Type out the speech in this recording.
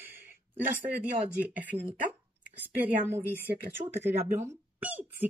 La storia di oggi è finita, speriamo vi sia piaciuta, che vi abbia un pizzico.